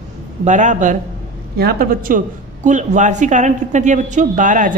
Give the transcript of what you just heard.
बराबर यहाँ पर बच्चों कुल वार्षिक आहरण कितना दिया बच्चों? 12,000।